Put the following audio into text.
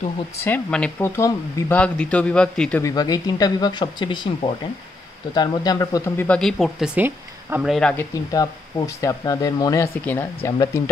হচ্ছে মানে প্রথম বিভাগ, দ্বিতীয় বিভাগ, তৃতীয় বিভাগ, এই তিনটা বিভাগ সবচেয়ে বেশি ইম্পর্টেন্ট। তো তার মধ্যে আমরা প্রথম বিভাগেই পড়তেছি। আমরা এর আগে তিনটা পড়ছি, আপনাদের মনে আছে কিনা যে আমরা তিনটা।